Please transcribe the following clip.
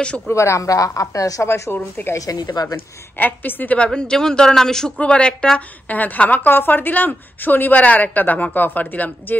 শুক্রবার আমরা আপনারা সবাই শোরুম থেকে এসে নিতে পারবেন, এক পিস নিতে পারবেন। যেমন ধরেন আমি শুক্রবার একটা ধামাকা অফার দিলাম, শনিবার আর একটা ধামাকা অফার দিলাম, যে